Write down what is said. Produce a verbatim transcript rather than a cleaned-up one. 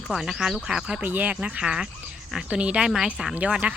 ก่อนนะคะ ลูกค้าค่อยไปแยกนะคะอ่ะตัวนี้ได้ไม้สามยอดนะคะ